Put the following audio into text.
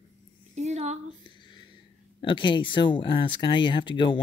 Is it off? Okay, so, Sky, you have to go